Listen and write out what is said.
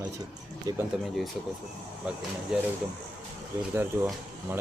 છે, તે પણ તમે જોઈ શકો છો. બાકી નજારો એકદમ જોરદાર જોવા મળે.